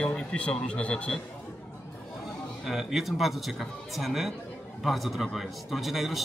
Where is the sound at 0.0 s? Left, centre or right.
Centre.